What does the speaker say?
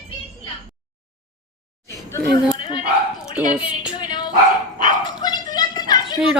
এই দেখো টোস্ট। সেই।